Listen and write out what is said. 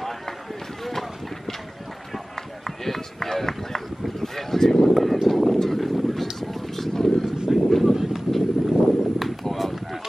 Yeah. Oh, that was nasty.